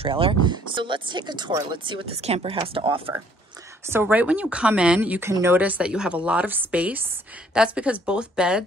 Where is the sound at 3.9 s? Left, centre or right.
Centre.